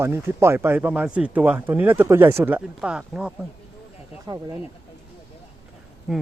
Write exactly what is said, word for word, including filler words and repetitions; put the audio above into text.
ตอนนี้ที่ปล่อยไปประมาณ สี่ ตัว ตัวนี้น่าจะตัวใหญ่สุดละกินปากนอกมั้ง จะเข้าไปแล้วเนี่ย